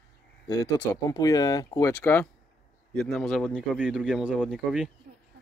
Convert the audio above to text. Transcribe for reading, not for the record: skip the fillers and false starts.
To co, pompuję kółeczka jednemu zawodnikowi i drugiemu zawodnikowi.